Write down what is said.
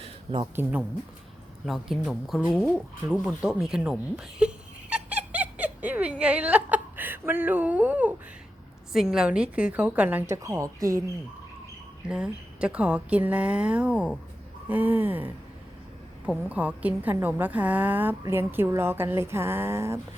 รอกินหนม รอกินหนมเขารู้ รู้บนโต๊ะมีขนม เป็นไงล่ะ มันรู้ สิ่งเหล่านี้คือเขากำลังจะขอกิน นะ จะขอกินแล้ว ผมขอกินขนมแล้วครับ เรียงคิวรอกันเลยครับ